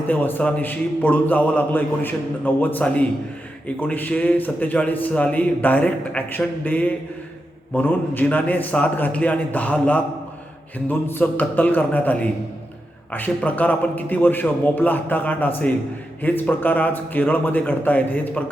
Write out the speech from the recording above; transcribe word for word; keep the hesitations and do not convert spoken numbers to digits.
त्या वस्त्रानिशी पळून जावं लागलं एकोणीसशे नव्वद साली. एकोणीसशे सत्तेचाळीस साली direct action day म्हणून जिनाने साथ घातली आणि दहा लाख हिंदूंचं कत्तल करण्यात आली. असे प्रकार आपण किती वर्ष, मोपला हत्याकांड असेल, हेच प्रकार आज केरळमध्ये घडत आहेत, हेच प्रकार.